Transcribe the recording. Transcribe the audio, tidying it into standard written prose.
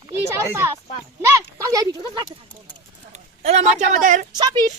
ইশারা পাস না তাহলে এই ভিডিওটা রাখতে থাকবো। এবার মাঠে আমাদের। শপিং।